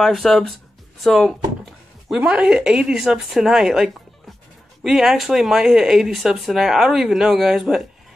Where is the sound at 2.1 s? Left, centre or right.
Right; by 8.2 s centre.